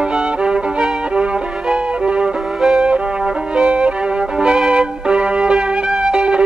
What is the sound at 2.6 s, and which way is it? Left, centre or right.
Music, centre.